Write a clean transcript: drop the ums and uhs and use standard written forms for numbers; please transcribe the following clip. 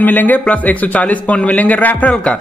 मिलेंगे, plus 140 point मिलेंगे referral का।